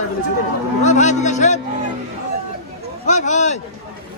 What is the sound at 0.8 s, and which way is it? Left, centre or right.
Speech, centre.